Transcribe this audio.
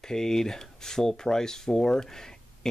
Paid full price for.